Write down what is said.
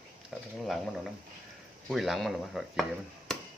ข้างหลังมันหน่อยนะ คุยหลังมันหรอวะเกียมัน